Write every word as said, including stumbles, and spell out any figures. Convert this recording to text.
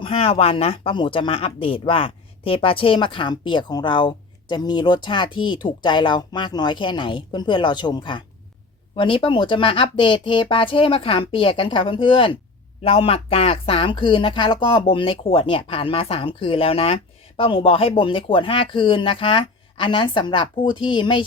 ห้า วันนะป้าหมูจะมาอัปเดตว่าเทปาเช่มะขามเปียกของเราจะมีรสชาติที่ถูกใจเรามากน้อยแค่ไหน เพื่อนๆรอชมค่ะ วันนี้ป้าหมูจะมาอัปเดตเทปาเช่มะขามเปียกกันค่ะเพื่อนๆ เราหมักกาก สาม คืนนะคะ แล้วก็บ่มในขวดเนี่ยผ่านมา สาม คืนแล้วนะป้าหมูบอกให้บ่มในขวด ห้า คืนนะคะ อันนั้นสำหรับผู้ที่ไม่